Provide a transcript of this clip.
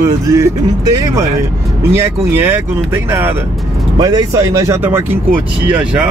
Não tem, mano. Nheco-nheco, não tem nada. Mas é isso aí, nós já estamos aqui em Cotia já.